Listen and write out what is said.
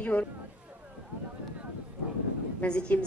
Mezitím.